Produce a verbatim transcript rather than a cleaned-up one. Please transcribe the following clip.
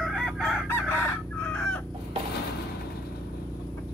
(no speech)